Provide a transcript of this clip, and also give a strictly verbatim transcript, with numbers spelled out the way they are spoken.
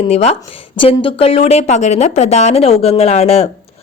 എന്നിവ ജന്തുക്കളിലൂടെ പകരുന്ന പ്രധാന രോഗങ്ങളാണ്.